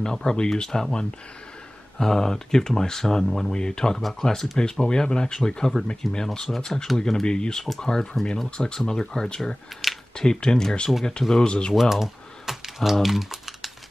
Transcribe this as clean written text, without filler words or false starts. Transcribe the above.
I'll probably use that one to give to my son when we talk about classic baseball. We haven't actually covered Mickey Mantle, so that's actually going to be a useful card for me. And it looks like some other cards are taped in here, so we'll get to those as well.